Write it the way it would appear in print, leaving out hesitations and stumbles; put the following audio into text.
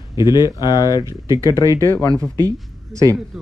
ഇതിൽ ticket rate 150 same.